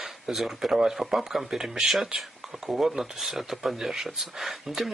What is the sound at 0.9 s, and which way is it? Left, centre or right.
Speech, centre.